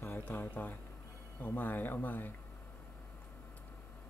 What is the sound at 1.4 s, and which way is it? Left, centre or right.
Speech, left.